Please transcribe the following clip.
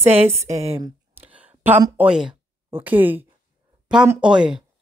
Excess palm oil. Okay, palm oil.